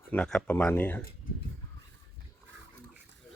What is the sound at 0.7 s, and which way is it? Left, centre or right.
Speech, left.